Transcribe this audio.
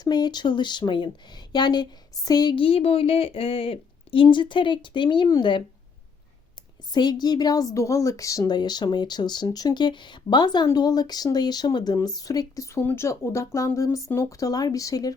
Çalışmayın. Yani sevgiyi böyle inciterek demeyeyim de sevgiyi biraz doğal akışında yaşamaya çalışın. Çünkü bazen doğal akışında yaşamadığımız, sürekli sonuca odaklandığımız noktalar bir şeyleri